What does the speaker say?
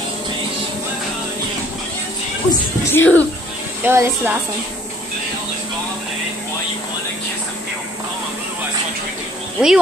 Yo, this is awesome. We